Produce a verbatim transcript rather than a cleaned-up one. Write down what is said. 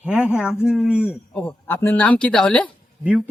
হ্যাঁ হ্যাঁ, আমি মেয়ে। ও, আপনার নাম কি তাহলে? বিউটি।